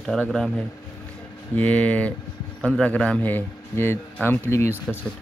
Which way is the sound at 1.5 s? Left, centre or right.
Centre.